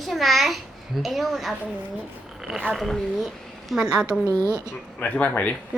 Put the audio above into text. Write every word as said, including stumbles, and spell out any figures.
ใช่ไหมไอ้นู่นมันเอาตรงนี้ มันเอาตรงนี้ มันเอาตรงนี้ อธิบายใหม่ดิ